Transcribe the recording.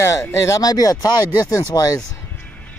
Hey, that might be a tie distance-wise.